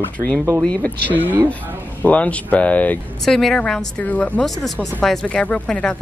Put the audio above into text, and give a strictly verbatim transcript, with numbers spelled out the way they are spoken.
Dream, believe, achieve. Lunch bag. So we made our rounds through most of the school supplies, but Gabrielle pointed out